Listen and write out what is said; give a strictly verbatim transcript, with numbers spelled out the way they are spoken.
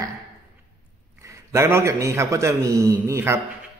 แล้วนอกจากนี้ครับก็จะมีนี่ครับ